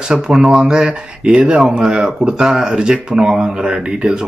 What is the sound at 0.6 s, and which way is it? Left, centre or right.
Speech, centre.